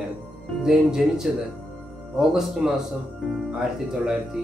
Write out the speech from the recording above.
ഇദ്ദേഹം ജനിച്ചത് ഓഗസ്റ്റ് മാസം 1900.